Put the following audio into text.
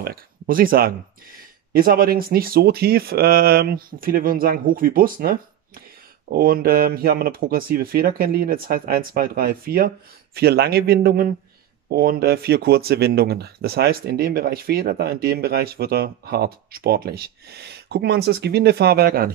Muss ich sagen. Ist allerdings nicht so tief. Viele würden sagen, hoch wie Bus, ne? Und hier haben wir eine progressive Federkennlinie. Das heißt 1, 2, 3, 4. 4 lange Windungen und 4 kurze Windungen. Das heißt, in dem Bereich federt er, in dem Bereich wird er hart, sportlich. Gucken wir uns das Gewindefahrwerk an.